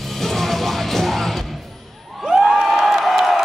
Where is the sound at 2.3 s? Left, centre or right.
Centre.